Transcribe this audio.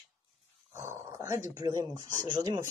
Oh, arrête de pleurer, mon fils. Aujourd'hui, mon fils.